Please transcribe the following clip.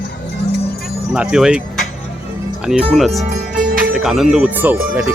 नातेवाईक आणि एकूणच एक आनंद उत्सव या ठिकाणी.